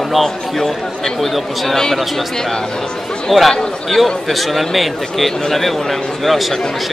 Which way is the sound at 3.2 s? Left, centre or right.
Centre.